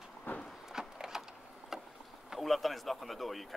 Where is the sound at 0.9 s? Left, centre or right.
Centre.